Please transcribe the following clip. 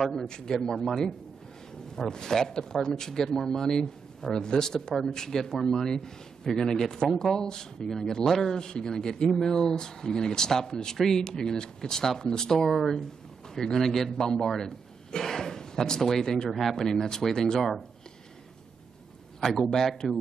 Department should get more money, or that department should get more money, or this department should get more money. You're going to get phone calls, you're going to get letters, you're going to get emails, you're going to get stopped in the street, you're going to get stopped in the store, you're going to get bombarded. That's the way things are happening, that's the way things are. I go back to